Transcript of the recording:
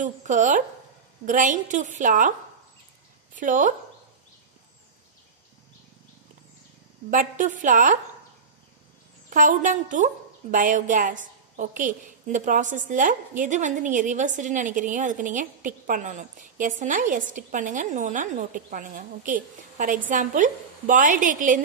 To curd, grind to flour, bud to flower, cow dung to biogas. Okay, இந்த ப்ராசஸில் எது வந்து நீங்கள் ரிவர்ஸ்டுன்னு நினைக்கிறீங்களோ அதுக்கு நீங்கள் டிக் பண்ணணும். எஸ்னா எஸ் டிக் பண்ணுங்கள், நோனா நோ டிக் பண்ணுங்கள். Okay, for example boiled எக்லேருந்து.